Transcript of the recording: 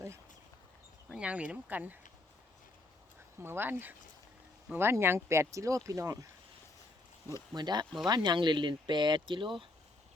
มันย่างเล่นนำกัน เมื่อวานย่าง 8 กิโลพี่น้อง เมื่อวานย่างเล่นๆ 8 กิโล